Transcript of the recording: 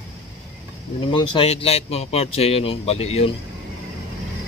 Yun namang sa headlight mga parts, yun, oh, bali yun.